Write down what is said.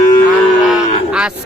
আমরা আজ।